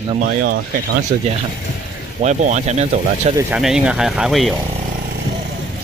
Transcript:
那么要很长时间，我也不往前面走了，车队前面应该还会有。